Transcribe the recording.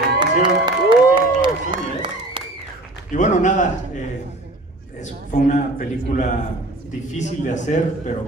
Hicieron Clarkson, yes. Y bueno, nada, fue una película difícil de hacer, pero